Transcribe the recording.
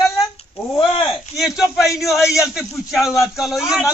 ઓવે. એ તો પૈન્યો હોય યાર, તે પૂછ્યા વાત કરો એ.